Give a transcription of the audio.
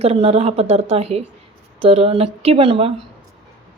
करणारा हा पदार्थ आहे, तर नक्की बनवा.